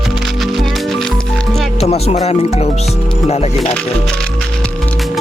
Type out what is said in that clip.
Ito, mas maraming cloves lalagay natin.